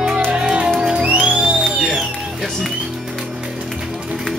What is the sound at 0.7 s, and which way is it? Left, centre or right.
Music, centre.